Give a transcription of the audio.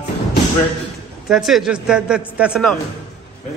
That's it. Just that's enough.